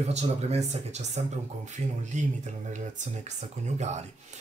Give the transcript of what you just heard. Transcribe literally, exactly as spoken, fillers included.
Vi faccio la premessa che c'è sempre un confine, un limite nelle relazioni extraconiugali.